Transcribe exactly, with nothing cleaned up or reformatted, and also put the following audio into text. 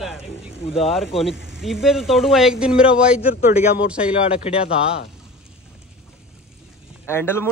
उधार कोनी, इबे तो तोड़ूंगा। एक दिन मेरा वाइजर तोड़ गया, मोटरसाइकिल आड़ा खड़ा था। हैंडल।